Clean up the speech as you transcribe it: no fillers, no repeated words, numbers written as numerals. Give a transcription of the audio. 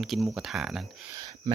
กินหมูกระทะนั้น